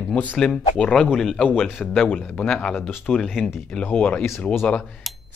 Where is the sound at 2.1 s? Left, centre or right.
Centre.